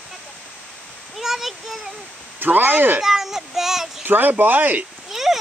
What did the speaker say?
We gotta get it. Try it. Down the bag. Try a bite.